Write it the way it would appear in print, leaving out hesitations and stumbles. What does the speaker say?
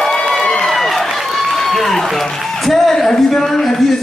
Here he comes. Ted, have you been on? Is